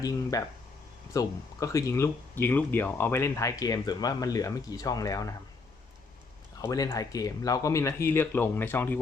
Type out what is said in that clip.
ยิงแบบ สุ่มก็คือยิงลูกเดียวเอาไปเล่นท้ายเกมสมมติว่ามันเหลือไม่กี่ช่องแล้วนะครับ เอาไปเล่นท้ายเกม เราก็มีหน้าที่เลือกลงในช่องที่